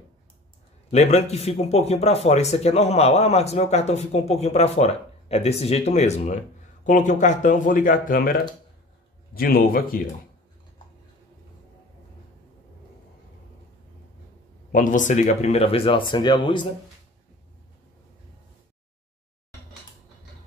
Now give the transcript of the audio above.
Lembrando que fica um pouquinho para fora. Isso aqui é normal. Ah, Marcos, meu cartão ficou um pouquinho para fora. É desse jeito mesmo, né? Coloquei o cartão, vou ligar a câmera de novo aqui, ó. Quando você liga a primeira vez, ela acende a luz, né?